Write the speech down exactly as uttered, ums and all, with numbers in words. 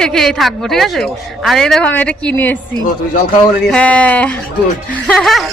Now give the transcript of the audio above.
খেয়ে থাকবো, ঠিক আছে? আর এই দেখো আমি এটা কি নিয়ে এসেছি। ও, তুমি জল খাওয়া বলে নিয়ে হ্যাঁ। গুড।